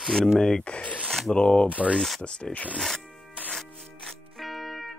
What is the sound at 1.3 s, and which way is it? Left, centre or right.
Speech, centre.